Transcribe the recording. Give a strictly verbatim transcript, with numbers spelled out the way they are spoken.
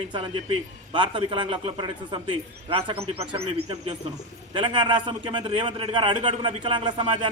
వహించాలని చెప్పి భారత వికలాంగుల హక్కుల పరిరక్షణ సమితి రాష్ట్ర కమిటీ పక్షాన్ని మేము విజ్ఞప్తి చేస్తున్నాం. తెలంగాణ రాష్ట్ర ముఖ్యమంత్రి రేవంత్ రెడ్డి గారు అడుగడుగున వికలాంగుల సమాజాన్ని.